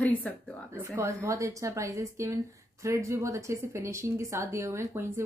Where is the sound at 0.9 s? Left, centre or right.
Right.